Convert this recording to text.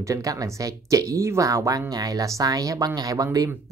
Trên các làn xe chỉ vào ban ngày là sai ha, ban ngày ban đêm.